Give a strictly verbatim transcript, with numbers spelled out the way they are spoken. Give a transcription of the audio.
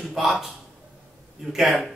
Part, you can.